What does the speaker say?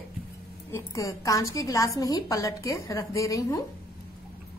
एक कांच के गिलास में ही पलट के रख दे रही हूँ।